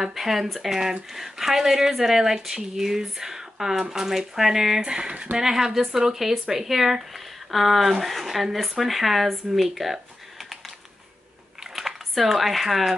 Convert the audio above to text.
Pens and highlighters that I like to use on my planner. Then I have this little case right here, and this one has makeup. So I have